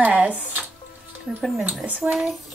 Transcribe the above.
Can we put them in this way?